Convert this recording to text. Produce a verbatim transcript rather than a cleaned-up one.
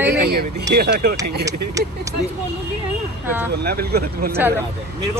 नहीं नहीं। सच बोलूंगी है ना? सच बोलना है, बिल्कुल सच बोलना है। चलो। मेरे को।